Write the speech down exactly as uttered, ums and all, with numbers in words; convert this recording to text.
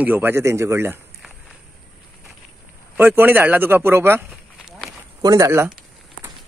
घेवपाचें तेंचे कडल्यान. हय, कोणी धाडला तुका पुरोवपाक? कोणी धाडला?